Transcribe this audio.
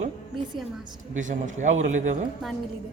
BCM hostel. BCM hostel ಯಾವ ಊರಲ್ಲಿದೆ ಅದು? ಮಾನ್ವಿಲಿದೆ.